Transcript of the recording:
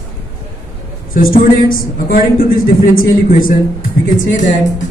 So students, according to this differential equation, we can say that